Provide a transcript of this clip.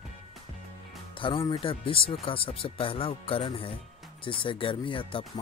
Thermometer विश्व का सबसे पहला उपकरण है जिससे गर्मी या तापमान।